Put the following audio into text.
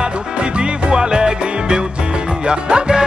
E vivo alegre meu dia.